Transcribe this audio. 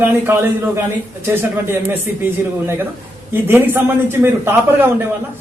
కానీ కాలేజీలో కానీ చేసినటువంటి ఎంఎస్సి పీజీలు ఉన్నాయి కదా, ఈ దీనికి సంబంధించి మీరు టాపర్ గా ఉండేవాళ్ళ?